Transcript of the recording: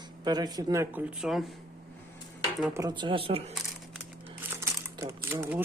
Перехідне кольцо на процесор. Так, заглушка.